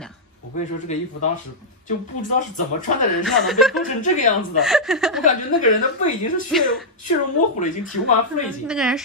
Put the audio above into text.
我跟你说，这个衣服当时就不知道是怎么穿在人身上能被抠成这个样子的。我感觉那个人的背已经是血肉模糊了，已经体无完肤了，已经。那个人。